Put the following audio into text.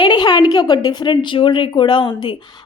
Lady హ్యాండ్కి ఒక different jewellery కూడా ఉంది.